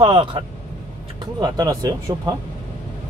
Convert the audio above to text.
큰 거 갖다 놨어요? 소파?